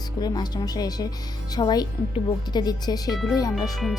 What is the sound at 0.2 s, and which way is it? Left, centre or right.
Speech, left.